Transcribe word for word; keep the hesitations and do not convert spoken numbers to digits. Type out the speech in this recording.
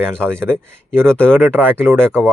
അറിയാൻ സാധിച്ചത്. ഈ ഒരു തേർഡ് ട്രാക്കിലൂടെയൊക്കെ.